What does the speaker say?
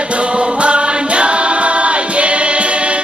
Доганяє.